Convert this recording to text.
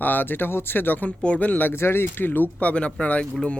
যেটা হচ্ছে যখন পরবেন লাক্সারি একটি লুক পাবেন আপনারা এগুলোর।